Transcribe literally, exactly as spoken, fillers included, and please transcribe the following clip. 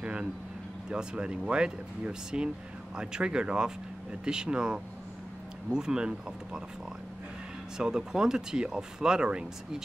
Turn the oscillating weight, if you have seen, I triggered off additional movement of the butterfly. So the quantity of flutterings each